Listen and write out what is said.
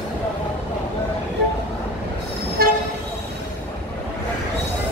(no speech)